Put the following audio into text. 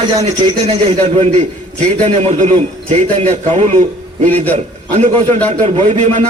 సమాజాన్ని చైతన్యం చేసేటటువంటి చైతన్యమూర్తులు, చైతన్య కవులు వీళ్ళిద్దరు. అందుకోసం డాక్టర్ బోయి భీమన్న.